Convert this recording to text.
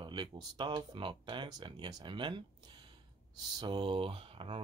Liquid Stuff, No Thanks, and Yes I'm In. So I don't